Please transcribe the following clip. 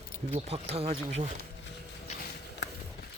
이거 팍 타가지고서.